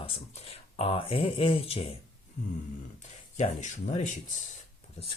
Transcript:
Lazım. AE, EC. Yani şunlar eşit. Burada.